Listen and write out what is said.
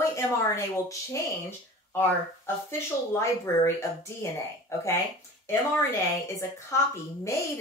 mRNA will change our official library of DNA, okay? mRNA is a copy made